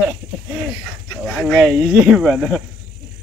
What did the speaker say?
Wangai ji bana.